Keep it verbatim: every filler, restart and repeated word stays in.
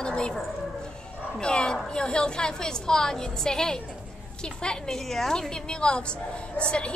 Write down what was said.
Leave her. No. And, you know, he'll kind of put his paw on you and say, hey, keep petting me. Yeah. Keep giving me loves. So.